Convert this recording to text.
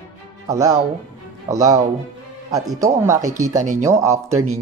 Allow, allow. At ito ang makikita ninyo after ninyo.